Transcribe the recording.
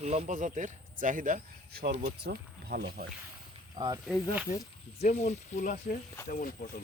লম্বা জাতের চাহিদা সর্বোচ্চ ভালো হয়। আর এই জাতের যেমন ফুল আসে তেমন পটল।